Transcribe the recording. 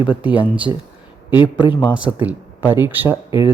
25 April മാസത്തിൽ പരീക്ഷ.